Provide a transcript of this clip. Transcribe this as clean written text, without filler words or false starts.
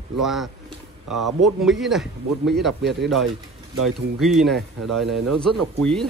Loa bốt Mỹ này, bốt Mỹ đặc biệt cái đời thùng ghi này, đời này nó rất là quý.